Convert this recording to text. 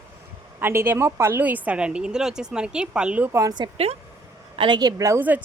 And ఇదేమో పళ్ళు ఇస్తాడండి. ఇందులో వచ్చేసి మనకి పళ్ళు కాన్సెప్ట్, అలాగే బ్లౌజ్.